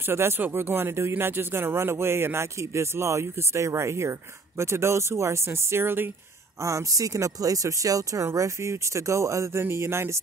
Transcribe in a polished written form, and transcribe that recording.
So that's what we're going to do. You're not just going to run away and not keep this law. You can stay right here. But to those who are sincerely seeking a place of shelter and refuge to go other than the United